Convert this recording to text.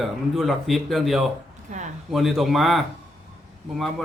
มันอยู่หลักสิบอย่างเดียว ค่ะ วันนี้ต้องมาบ่มาบ่